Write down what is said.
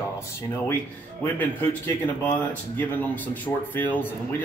You know, we've been pooch kicking a bunch and giving them some short fields, and we